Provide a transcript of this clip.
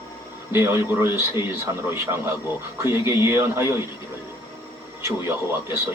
네 얼굴을 세일산으로 향하고 그에게 예언하여 이르기를 주 여호와께서.